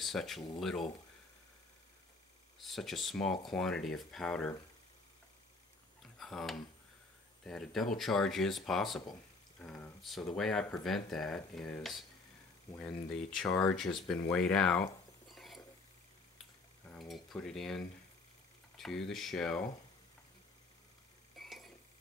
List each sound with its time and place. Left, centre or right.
0.0 s speech: centre
2.6 s speech: centre
6.1 s speech: centre
16.9 s speech: centre
21.4 s a sound: centre